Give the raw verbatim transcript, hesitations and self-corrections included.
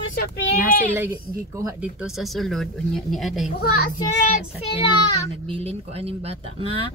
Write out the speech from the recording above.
Na sila gikuha dito sa sulod unya ni aday ko Kuha sa sakyanan kay nagbilin ko aning bata nga.